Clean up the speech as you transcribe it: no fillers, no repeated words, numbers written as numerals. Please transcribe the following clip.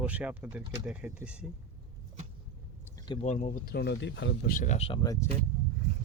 বসে আপনাদেরকে দেখাইতেছি। একটি ব্রহ্মপুত্র নদী, ভারতবর্ষের আসাম রাজ্যের।